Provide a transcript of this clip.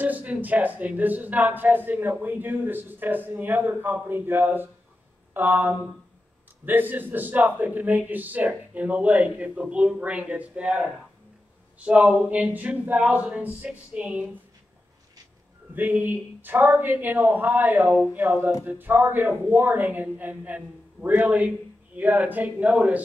Consistent testing. This is not testing that we do. This is testing the other company does. This is the stuff that can make you sick in the lake if the blue-green gets bad enough. So in 2016, the target in Ohio, you know, the target of warning, and really you got to take notice.